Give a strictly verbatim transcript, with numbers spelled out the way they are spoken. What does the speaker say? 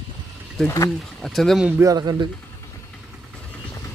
ശരിക്കും അച്ഛന്റെ മുമ്പിൽ നടക്കണ്ട്.